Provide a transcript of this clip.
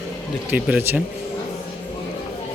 দেখতেই পেরেছেন।